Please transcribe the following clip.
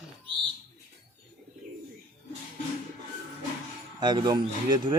একদম ধীরে ধীরে।